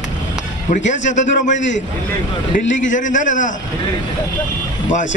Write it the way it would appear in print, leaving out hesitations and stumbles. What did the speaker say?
ఇప్పుడు కేసు ఎంత దూరం పోయింది? ఢిల్లీకి జరిగిందా లేదా?